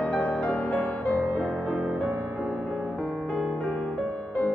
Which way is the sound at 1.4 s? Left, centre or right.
Centre.